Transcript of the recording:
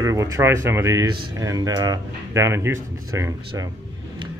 We'll try some of these and down in Houston soon. So.